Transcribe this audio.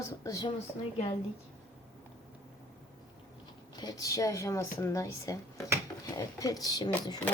Aşamasına geldik. Pet şişe aşamasında ise, evet, pet şişemizi şuna.